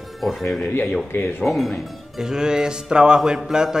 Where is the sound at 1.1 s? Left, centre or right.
Left.